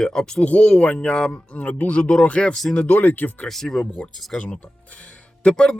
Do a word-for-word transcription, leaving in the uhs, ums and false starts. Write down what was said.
Обслуговування м, дуже дороге, всі недоліки в красивій обгортці, скажімо так. Тепер.